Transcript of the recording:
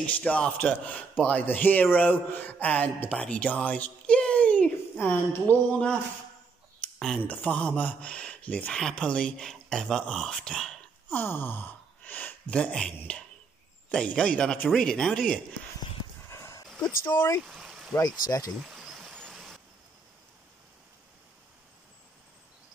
Chased after by the hero, and the baddie dies. Yay! And Lorna and the farmer live happily ever after. Ah, the end. There you go, you don't have to read it now, do you? Good story, great setting.